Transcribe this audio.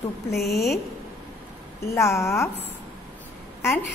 To play, laugh and